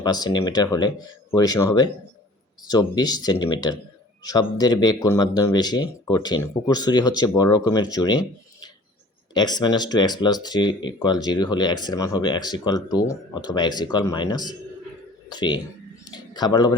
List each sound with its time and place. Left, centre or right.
0.0 s speech: centre
9.3 s a man's voice: centre